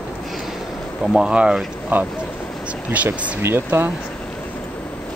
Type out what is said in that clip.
Помогают от вспышек света.